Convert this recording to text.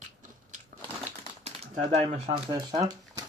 To dajmy szansę jeszcze.